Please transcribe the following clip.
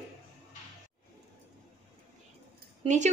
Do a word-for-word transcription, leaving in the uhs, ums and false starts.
নিচে।